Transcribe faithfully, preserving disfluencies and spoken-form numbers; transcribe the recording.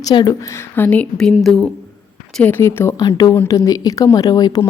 ఇచ్చాడు అని బిందు చెర్రీతో అంటూ ఉంటుంది. ఇక మరోవైపు.